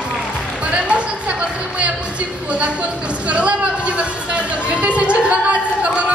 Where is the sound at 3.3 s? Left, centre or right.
Right.